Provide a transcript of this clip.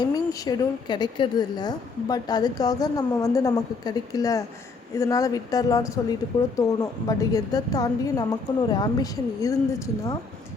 Timing schedule கிடைக்கிறதில்ல. But அதுக்காக நம்ம வந்து நமக்கு கிடைக்கல, இதனால் விட்டுர்லான்னு சொல்லிட்டு கூட தோணும். பட் எதை தாண்டியும் நமக்குன்னு ஒரு ஆம்பிஷன் இருந்துச்சுன்னா.